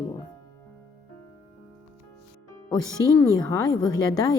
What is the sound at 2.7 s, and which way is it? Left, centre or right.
A woman's voice, centre.